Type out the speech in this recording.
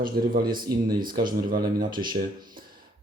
Każdy rywal jest inny i z każdym rywalem inaczej się